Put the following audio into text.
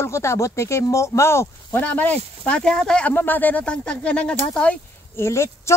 Ko ta abot ti kimmo mo. Kuna manen, pati atoy, amma matay na tangtangkenan nga datoy. Ilitson.